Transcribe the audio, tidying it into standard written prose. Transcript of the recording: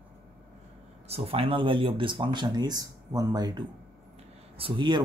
So final value of this function is 1 by 2. So here